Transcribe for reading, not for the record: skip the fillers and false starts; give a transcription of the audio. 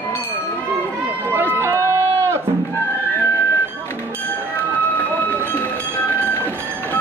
ナイスパス。